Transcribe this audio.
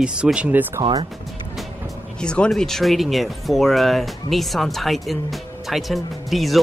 He's switching this car. He's going to be trading it for a Nissan Titan diesel.